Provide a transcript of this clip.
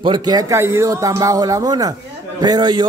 ¿Por qué ha caído tan bajo la mona? Pero yo